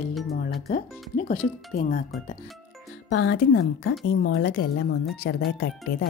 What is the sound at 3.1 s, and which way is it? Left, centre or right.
A woman's voice, left.